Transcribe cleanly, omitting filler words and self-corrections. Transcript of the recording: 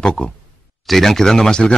Poco. Se irán quedando más delgados.